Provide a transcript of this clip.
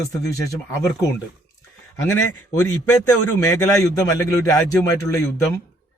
സ്ഥിതിവിശേഷം അവർക്കുമുണ്ട്. അങ്ങനെ ഇപ്പോഴത്തെ ഒരു മേഖലാ യുദ്ധം അല്ലെങ്കിൽ ഒരു രാജ്യവുമായിട്ടുള്ള യുദ്ധം.